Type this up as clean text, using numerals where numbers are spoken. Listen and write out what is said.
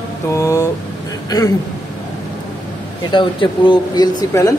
তো এটা হচ্ছে পুরো পিএলসি প্যানেল।